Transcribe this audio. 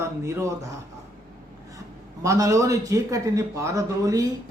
నిరోధ. మనలోని చీకటిని పారద్రోలి.